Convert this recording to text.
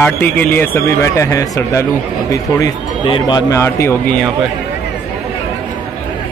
आरती के लिए सभी बैठे हैं श्रद्धालु। अभी थोड़ी देर बाद में आरती होगी यहाँ पर।